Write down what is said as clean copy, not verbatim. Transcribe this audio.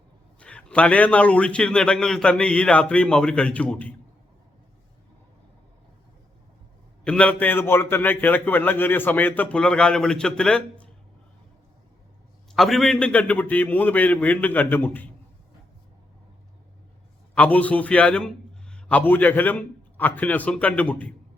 തലേന്നാൾ ഒളിച്ചിരുന്ന ഇടങ്ങളിൽ തന്നെ ഈ രാത്രിയും അവർ കഴിച്ചുകൂട്ടി. ഇന്നലത്തേതുപോലെ തന്നെ കിഴക്ക് വെള്ളം കയറിയ സമയത്ത് പുലർകാല വെളിച്ചത്തിൽ അവർ വീണ്ടും കണ്ടുമുട്ടി. മൂന്ന് പേരും വീണ്ടും കണ്ടുമുട്ടി. അബൂ സൂഫിയാനും അബൂജഹലും അഖ്നസും കണ്ടുമുട്ടി.